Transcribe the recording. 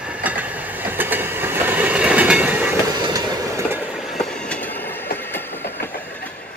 (no speech)